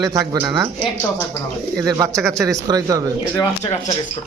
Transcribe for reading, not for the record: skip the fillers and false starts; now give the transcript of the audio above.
থাকবে না, না? একটাও থাকবে না ভাই। এদের বাচ্চা কাচ্চা রেস করাইতে হবে। এদের বাচ্চা কাচ্চা রেস করতে।